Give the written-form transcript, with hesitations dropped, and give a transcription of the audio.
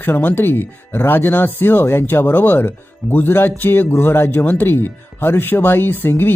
मंत्री राजनाथ सिंह यांच्याबरोबर गुजरातचे गृहराज्यमंत्री हर्षभाई सिंघवी.